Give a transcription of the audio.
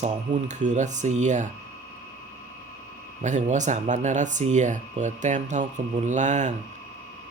2 หุ้นคือรัสเซีย หมายถึงว่า 3 รัฐนะรัสเซีย เปิดแต้มเท่ากันบนล่าง